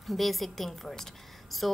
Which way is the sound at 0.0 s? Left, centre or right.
Centre.